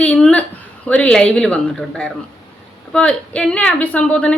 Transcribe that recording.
ഇന്ന് ഒരു ലൈവിൽ വന്നിട്ടുണ്ടായിരുന്നു. അപ്പോൾ എന്നെ അഭിസംബോധന